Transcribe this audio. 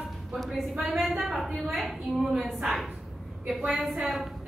Pues principalmente a partir de inmunoensayos, que pueden ser